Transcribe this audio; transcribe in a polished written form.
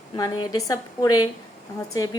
মানে dress up করে হচ্ছে।